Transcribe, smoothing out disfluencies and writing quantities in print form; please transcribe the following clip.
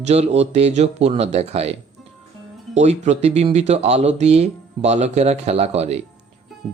উজ্জ্বল ও তেজপূর্ণ দেখায়। ওই প্রতিবিম্বিত আলো দিয়ে বালকেরা খেলা করে।